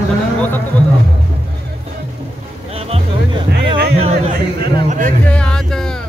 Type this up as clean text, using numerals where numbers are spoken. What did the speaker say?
देखिए आज।